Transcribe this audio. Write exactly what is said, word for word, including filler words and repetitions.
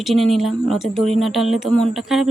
টেনে নিলাম। রথের দড়ি না টানলে তো মনটা খারাপ।